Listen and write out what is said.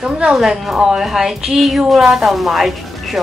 咁就另外喺 GU 啦，就買咗。